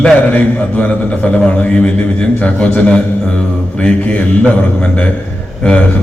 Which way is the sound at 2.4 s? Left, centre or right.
Left.